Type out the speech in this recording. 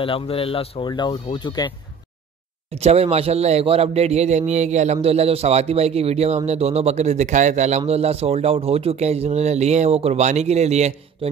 अल्हम्दुलिल्लाह sold out हो चुके हैं। अच्छा भाई माशाल्लाह एक और अपडेट ये देनी है कि अल्हम्दुलिल्लाह जो सवाती भाई की वीडियो में हमने दोनों बकरे दिखाए थे अल्हम्दुलिल्लाह सोल्ड आउट हो चुके हैं। जिन्होंने लिए हैं वो कुर्बानी के लिए लिए हैं। तो।